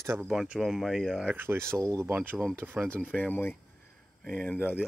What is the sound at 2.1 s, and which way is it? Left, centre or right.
Speech, right.